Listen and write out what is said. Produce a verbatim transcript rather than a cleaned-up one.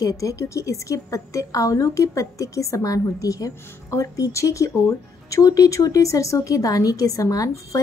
कहते हैं क्योंकि इसके पत्ते आंवलों के पत्ते के समान होती है और पीछे की ओर छोटे छोटे सरसों के दाने के समान फल।